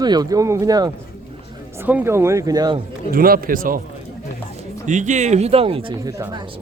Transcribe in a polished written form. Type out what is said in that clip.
여기 오면 그냥 성경을 그냥 눈앞에서, 이게 회당이지, 회당.